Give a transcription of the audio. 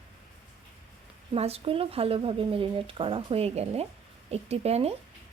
মাছগুলো ভালোভাবে মেরিনেট করা হয়ে গেলে একটি প্যানে